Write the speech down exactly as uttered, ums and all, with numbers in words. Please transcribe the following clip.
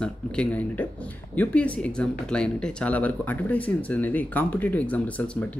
ముఖ్యంగా ఏంటంటే UPSC exam అట్లా ఏంటంటే చాలా వరకు అడ్వర్టైజ్మెంట్స్ అనేది competitive exam results బట్టి.